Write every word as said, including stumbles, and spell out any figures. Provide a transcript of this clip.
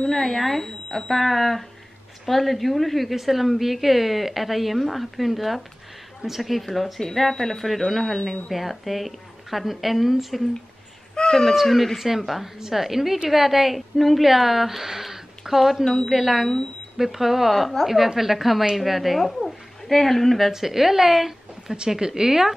Luna og jeg, og bare sprede lidt julehygge, selvom vi ikke er derhjemme og har pyntet op. Men så kan I få lov til i hvert fald at få lidt underholdning hver dag fra den anden til den femogtyvende december. Så en video hver dag. Nogle bliver kort, nogle bliver lange. Vi prøver i hvert fald, der kommer en hver dag. I dag har Luna været til ørelæge og fået tjekket ører.